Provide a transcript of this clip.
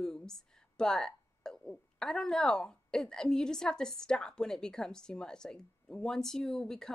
Boobs. But I don't know. I mean, you just have to stop when it becomes too much. Like, once you become